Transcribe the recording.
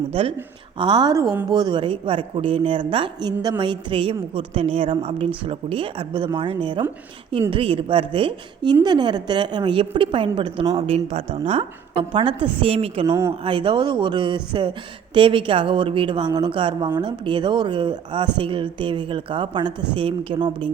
முதல் 6:09 வரை வரக்கூடிய நேரம் தான் இந்த மைத்ரேய முகூர்த்த நேரம் அப்படின்னு சொல்லக்கூடிய அற்புதமான நேரம் இன்று வருது. இந்த நேரத்தில் நம்ம எப்படி பயன்படுத்தணும் அப்படின்னு பார்த்தோம்னா, பணத்தை சேமிக்கணும், ஏதாவது ஒரு தேவைக்காக ஒரு வீடு வாங்கணும், கார் வாங்கணும், இப்படி ஏதோ ஒரு ஆசைகள் தேவைகளுக்காக பணத்தை சேமிக்கணும்.